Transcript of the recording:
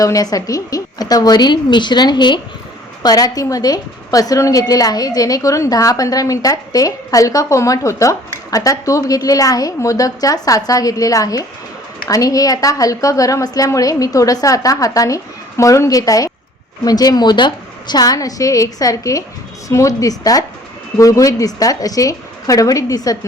शिजवण्यासाठी. आता वरील मिश्रण हे परातीमध्ये पसरून घेतलेलं आहे, जेणेकरून 10-15 मिनिटात ते हलकं कोमट होतं. आता तूप घेतलेलं आहे, मोदकचा साचा घेतलेला आहे आणि हे आता हलकं गरम असल्यामुळे मी थोडंसं आता हाताने मळून घेत आहे, म्हणजे मोदक छान असे एकसारखे स्मूथ दिसतात, गुळगुळीत दिसतात, असे खडबडीत दिसत नाही.